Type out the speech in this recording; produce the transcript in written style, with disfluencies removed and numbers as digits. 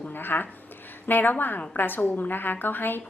นะคะ ในระหว่างประชุมนะคะก็ให้